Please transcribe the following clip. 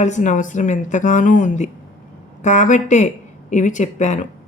అవసరం ఎంతగానో ఉంది. కాబట్టే ఇవి చెప్పాను.